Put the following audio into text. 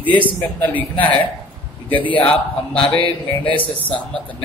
विदेश में अपना लिखना है कि यदि आप हमारे निर्णय से सहमत।